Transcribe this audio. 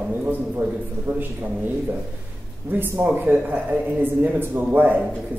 It wasn't very good for the British economy either. Rees-Mogg, in his inimitable way, because